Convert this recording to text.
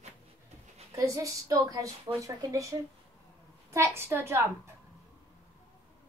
Because this dog has voice recognition. Text or jump.